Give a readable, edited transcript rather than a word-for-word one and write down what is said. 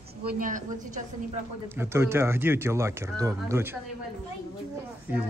Сегодня, вот сейчас они проходят. Это у тебя, а где у тебя лакер, дочь? American Revolution. Вот здесь И